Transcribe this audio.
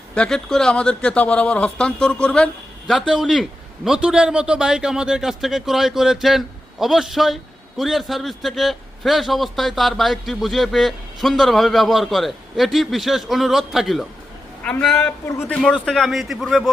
Packet করে আমাদের ক্রেতা বরাবর হস্তান্তর করবেন, যাতে উনি নতুনের মতো বাইক আমাদের কাছ থেকে ক্রয় করেছেন। অবশ্যই কুরিয়ার সার্ভিস থেকে ফ্রেশ অবস্থায় তার বাইকটি বুঝিয়ে পেয়ে সুন্দরভাবে ব্যবহার করে, এটি বিশেষ অনুরোধ থাকিল। আমরা প্রগতি মোটরস থেকে আমি ইতিপূর্বে।